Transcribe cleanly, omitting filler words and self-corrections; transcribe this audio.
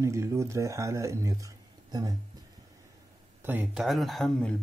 لل load رايح على ال neutral. تمام. طيب تعالوا نحمل.